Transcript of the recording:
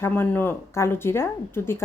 সামান্য কালো জিরা, যদি।